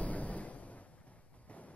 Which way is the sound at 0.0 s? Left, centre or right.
Left.